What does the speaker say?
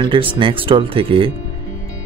Snacks stall থেকে।